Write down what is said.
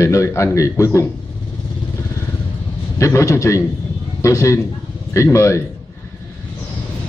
Nơi an nghỉ cuối cùng. Tiếp nối chương trình, tôi xin kính mời.